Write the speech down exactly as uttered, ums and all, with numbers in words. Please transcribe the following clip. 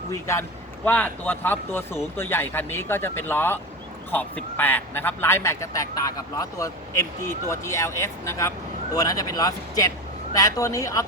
คุยกันว่าตัวท็อปตัวสูงตัวใหญ่คันนี้ก็จะเป็นล้อขอบ สิบแปด นะครับลายแม็กจะแตกต่างกับล้อตัว MG ตัว GLS นะครับ ตัวนั้นจะเป็นล้อ สิบเจ็ด แต่ตัวนี้